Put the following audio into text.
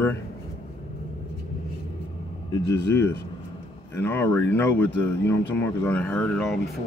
It just is. And I already know what the, you know what I'm talking about, because I done heard it all before.